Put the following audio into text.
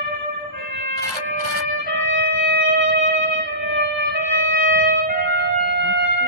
(no speech)